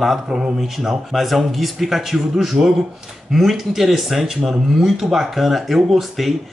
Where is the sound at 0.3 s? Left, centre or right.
Centre.